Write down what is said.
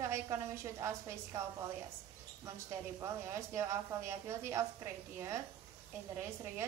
Economy such as fiscal policies, monetary policies, the availability of credit, interest rate.